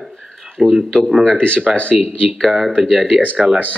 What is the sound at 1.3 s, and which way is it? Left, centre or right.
Speech, left.